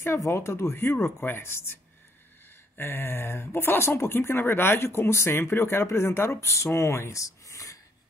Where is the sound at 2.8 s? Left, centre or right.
Left.